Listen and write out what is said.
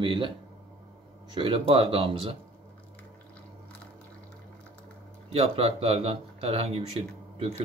Ile şöyle bardağımıza yapraklardan herhangi bir şey dökülmez.